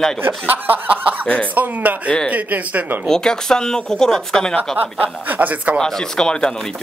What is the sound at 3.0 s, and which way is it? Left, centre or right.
Speech, centre.